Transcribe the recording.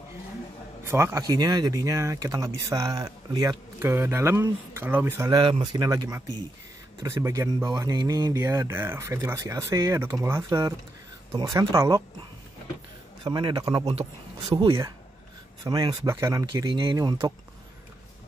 Soak akinya, jadinya kita nggak bisa lihat ke dalam kalau misalnya mesinnya lagi mati. Terus di bagian bawahnya ini dia ada ventilasi AC, ada tombol hazard, tombol central lock, sama ini ada knob untuk suhu ya. Sama yang sebelah kanan kirinya ini untuk